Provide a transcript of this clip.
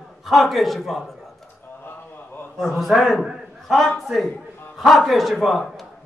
खाके शिफा बनाता है, और हुसैन खाक से खाके शिफा।